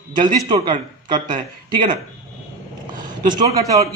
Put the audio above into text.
जल्दी स्टोर करता है, ठीक है ना। तो स्टोर करता है। और।